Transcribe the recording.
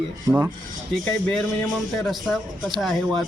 मग? जे काही बेअर मिनिमम ते रस्ता कसा आहे.